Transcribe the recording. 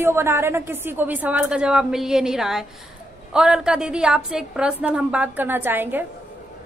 बना रहे हैं ना, किसी को भी सवाल का जवाब मिल ही नहीं रहा है। और अलका दीदी, आपसे एक पर्सनल हम बात करना चाहेंगे।